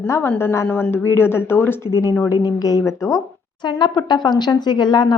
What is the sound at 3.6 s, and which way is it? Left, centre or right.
Speech, left.